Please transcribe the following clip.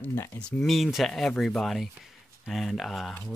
Is mean to everybody. And we'll